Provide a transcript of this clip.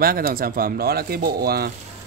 Bác cái dòng sản phẩm đó là cái bộ.